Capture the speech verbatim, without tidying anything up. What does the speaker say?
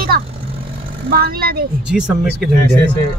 बांग्लादेश। जी submit के झंडे।